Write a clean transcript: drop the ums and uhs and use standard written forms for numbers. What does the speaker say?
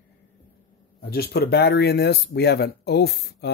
I just put a battery in this. We have an OAF